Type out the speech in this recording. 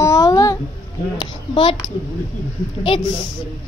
But it's.